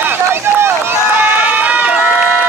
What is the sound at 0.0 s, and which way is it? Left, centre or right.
Run, right.